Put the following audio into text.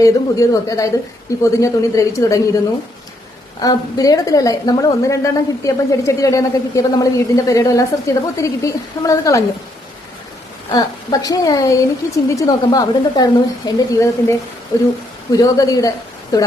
പഴയതും പുതിയതും ഒക്കെ, അതായത് ഈ പൊതിഞ്ഞ തുണി ദ്രവിച്ചു തുടങ്ങിയിരുന്നു. പുരയിടത്തിലല്ല, നമ്മൾ ഒന്ന് രണ്ടെണ്ണം കിട്ടിയപ്പം ചെടിച്ചട്ടി കടയിൽ കിട്ടിയപ്പോൾ നമ്മൾ വീടിന്റെ പെരേടം എല്ലാം സെർച്ച് ചെയ്തപ്പോൾ ഒത്തിരി കിട്ടി, നമ്മളത് കളഞ്ഞു. പക്ഷേ എനിക്ക് ചിന്തിച്ച് നോക്കുമ്പോൾ അവിടെ തൊട്ടായിരുന്നു എന്റെ ജീവിതത്തിന്റെ ഒരു പുരോഗതിയുടെ തുടക്കം.